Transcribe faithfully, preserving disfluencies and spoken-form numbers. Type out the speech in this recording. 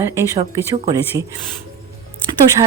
এই সব কিছু করেছি। তো।